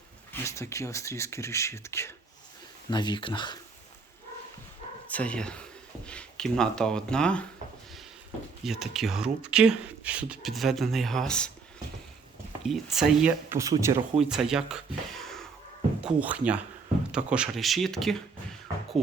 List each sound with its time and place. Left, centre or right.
0.4 s speech: centre
5.0 s speech: centre
8.6 s speech: centre
12.6 s speech: centre